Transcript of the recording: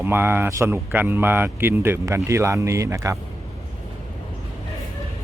มาสนุกกันมากินดื่มกันที่ร้านนี้นะครับ